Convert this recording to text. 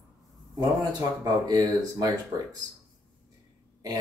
What I want to talk about is Myers-Briggs.